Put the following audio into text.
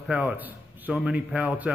Pallets. So many pallets out.